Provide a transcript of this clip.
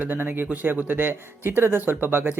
ನನಗೆ ಖುಷಿಯಾಗುತ್ತದೆ. ಚಿತ್ರದ ಸ್ವಲ್ಪ ಭಾಗ.